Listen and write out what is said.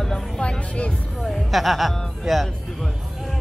Punch is for. Yeah.